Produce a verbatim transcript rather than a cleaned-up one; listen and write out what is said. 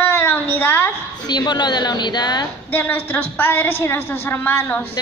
De la unidad. Símbolo de la unidad. De nuestros padres y nuestros hermanos.